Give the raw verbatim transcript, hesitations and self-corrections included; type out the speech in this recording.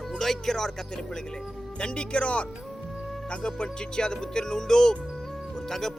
உடைக்கிறார். கர்த்தருடைய பிள்ளைகளே, தண்டிக்கிறார். தகப்பன் சிட்சியாத புத்திரன் உண்டோ? ஒரு தகப்பன்.